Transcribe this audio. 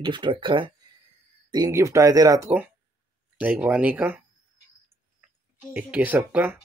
Gift रखा है। 3 gift आए थे रात को, एक वानी का, एक केशव का।